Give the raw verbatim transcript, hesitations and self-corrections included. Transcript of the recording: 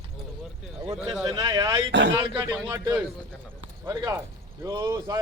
अहो, तसं नाही, हा इथं नालकाटे मोठं बरं का ह्यो.